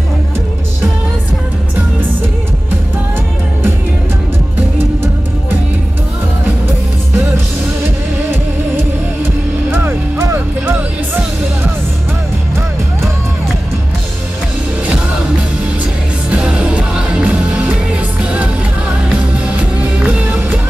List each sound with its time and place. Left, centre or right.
9.7 s music: right
16.3 s music: centre
19.3 s music: centre